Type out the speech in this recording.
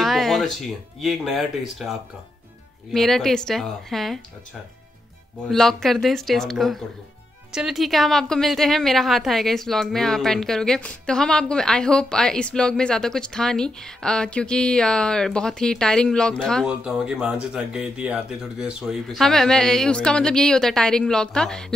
बहुत अच्छी है, ये एक नया टेस्ट है आपका। मेरा टेस्ट है, हाँ, है अच्छा है। लॉक कर दे इस टेस्ट को। कर दो। चलो ठीक है, हम आपको मिलते हैं। मेरा हाथ आएगा इस व्लॉग में, आप एंड करोगे तो हम आपको, I hope इस व्लॉग में ज़्यादा कुछ था नहीं, क्योंकि बहुत ही टायरिंग व्लॉग था। मैं बोलता हूँ कि मानसी थक गई थी, आते थोड़ी देर सोई, फिर हाँ, मैं उसका मतलब यही होता है, टायरिंग व्लॉग था।